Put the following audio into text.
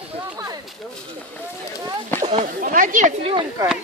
Молодец, Ленька.